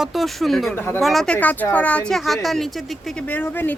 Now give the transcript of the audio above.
কত সুন্দর, গলাতে কাজ করা আছে, হাতা নিচের দিক থেকে বের হবে।